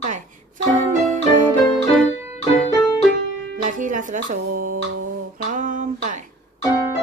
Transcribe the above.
ไปฟามีเรโด ลาทีลาโซลาโซ พร้อมไป